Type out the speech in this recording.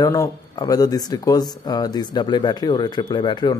I don't know whether this requires this AA battery or a AAA battery or